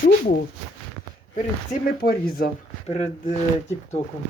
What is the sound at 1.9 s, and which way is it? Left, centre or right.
Speech, left.